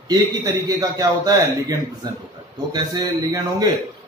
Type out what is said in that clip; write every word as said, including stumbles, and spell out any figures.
एक ही तरीके का क्या होता है, लिगेंड प्रेजेंट होता है। तो कैसे लिगेंड होंगे?